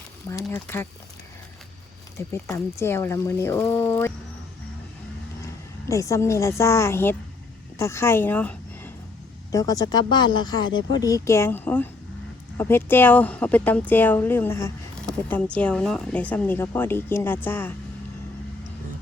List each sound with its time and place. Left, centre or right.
0.3 s speech: centre
2.1 s speech: centre
5.9 s speech: centre